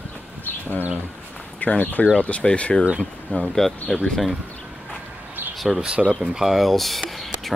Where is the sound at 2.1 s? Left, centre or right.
Left.